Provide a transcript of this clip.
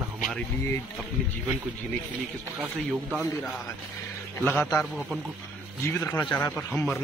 हमारे लिए अपने जीवन को जीने के लिए किस प्रकार से योगदान दे रहा है। लगातार वो अपन को जीवित रखना चाह रहा है, पर हम मरना।